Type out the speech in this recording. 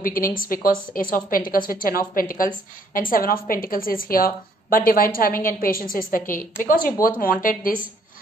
Beginnings, because Ace of Pentacles with Ten of Pentacles and Seven of Pentacles is here. But divine timing and patience is the key, because you both wanted this.